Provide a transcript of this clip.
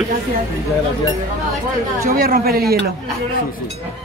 Gracias. Muchas gracias. Yo voy a romper el hielo. Sí.